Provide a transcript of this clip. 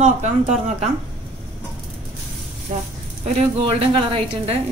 നോക്കാം, തുറന്നു നോക്കാം. ഒരു ഗോൾഡൻ കളർ ആയിട്ടുണ്ട്.